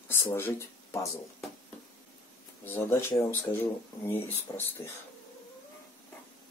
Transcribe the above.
Сложить пазл. Задача, я вам скажу, не из простых.